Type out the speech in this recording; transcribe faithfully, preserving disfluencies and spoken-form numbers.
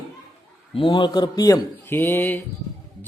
Moholkar P M हे.